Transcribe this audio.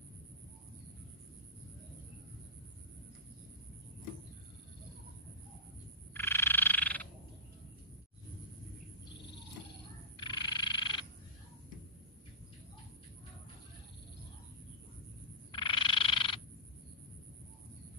(no speech)